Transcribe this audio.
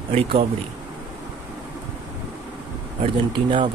Recovery. Argentina.